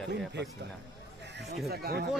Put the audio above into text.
खून फेंकता है।